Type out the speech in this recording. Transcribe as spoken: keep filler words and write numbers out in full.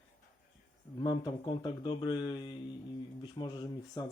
Mam tam kontakt dobry i być może, że mi wsadzą.